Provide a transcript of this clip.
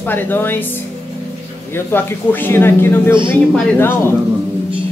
Paredões. E eu tô aqui curtindo aqui no meu mini paredão, ó.